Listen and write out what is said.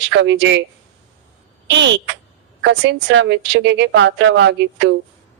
ಕವಿ J. 1. Cousins ರ ಮೆಚ್ಚುಗೆಗೆ ಪಾತ್ರವಾಗಿತ್ತು.